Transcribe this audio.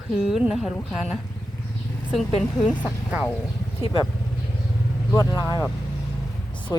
พื้นนะคะ ลูกค้านะ ซึ่งเป็นพื้นสักเก่าที่แบบ ลวดลายแบบ สวย